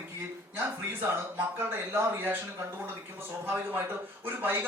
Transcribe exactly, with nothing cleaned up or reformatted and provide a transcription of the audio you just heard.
നിൽക്കുകയും ഞാൻ ഫ്രീസാണ്. മക്കളുടെ എല്ലാ റിയാക്ഷനും കണ്ടുകൊണ്ട് നിൽക്കുമ്പോൾ സ്വാഭാവികമായിട്ട് ഒരു വൈകാ.